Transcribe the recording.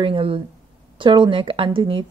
A turtleneck underneath.